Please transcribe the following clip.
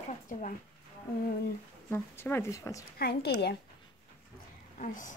Fac ceva. Nu, ce mai trebuie să faci? Hai, închide. Așa.